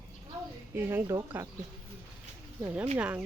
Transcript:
อีหังดกคัก เนี่ยยามย่าง